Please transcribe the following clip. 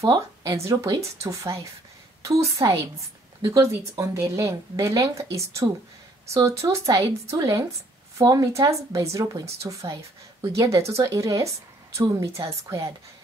4 and 0.25. Two sides, because it's on the length. The length is 2. So two sides, two lengths, 4 meters by 0.25. We get the total area is 2 meters squared.